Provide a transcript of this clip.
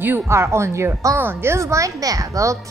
You are on your own, just like that.